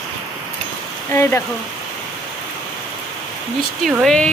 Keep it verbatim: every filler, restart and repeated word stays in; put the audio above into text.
এই দেখো, বৃষ্টি হয়েই।